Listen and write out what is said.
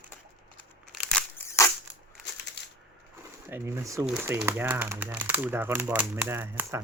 อันนี้มันสู้เซย่าไม่ได้ สู้ดราก้อนบอลไม่ได้